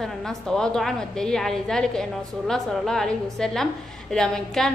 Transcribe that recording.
الناس تواضعا، والدليل على ذلك أن رسول الله صلى الله عليه وسلم لمن كان.